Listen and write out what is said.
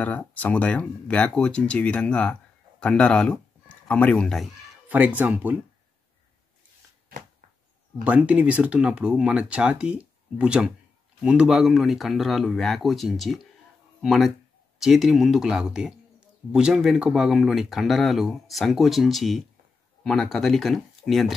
సముదాయం వ్యాకోచించే విధంగా కండరాలు అమరి ఉంటాయి. ఫర్ ఎగ్జాంపుల్, బంతిని విసురుతున్నప్పుడు మన ఛాతీ, భుజం ముందు భాగంలోని కండరాలు వ్యాకోచించి మన చేతిని ముందుకు లాగితే, భుజం వెనుక భాగంలోని కండరాలు సంకోచించి మన కదలికను నియంత్రిస్తాయి.